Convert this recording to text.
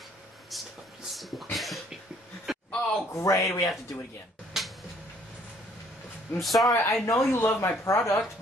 Stop. Oh, great, we have to do it again. I'm sorry, I know you love my product.